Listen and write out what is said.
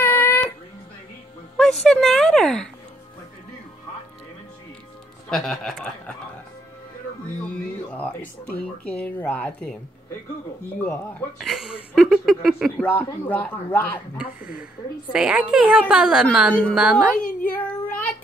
What's the matter? You are stinking rotten. Hey Google. You are. What's Fenway Park's capacity? Rotten, rotten, rotten. Say, I can't help I love my mama. And you're rotten.